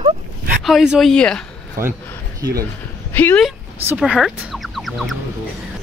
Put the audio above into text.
How is your ear? Fine. Healing. Healing? Super hurt? No, not at all.